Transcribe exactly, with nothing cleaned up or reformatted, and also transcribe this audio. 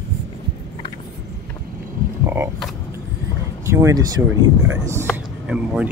Oh, can't wait to show it to you guys in more.